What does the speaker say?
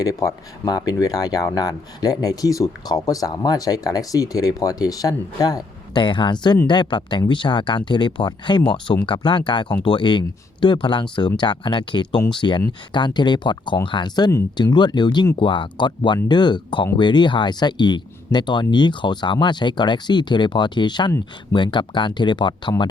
Teleport มาเป็นเวลายาวนาน และในที่สุดเขาก็สามารถใช้ Galaxy Teleportation ได้ แต่หานเซินได้ปรับแต่งวิชาการ teleport ให้เหมาะสมกับร่างกายของตัวเอง ด้วยพลังเสริมจากอาณาเขตตงเสียน การ teleport ของหานเซินจึงรวดเร็วยิ่งกว่า God Wonder ของ Very High ซะอีก ในตอนนี้เขาสามารถใช้ Galaxy Teleportation เหมือนกับการ teleport ธรรม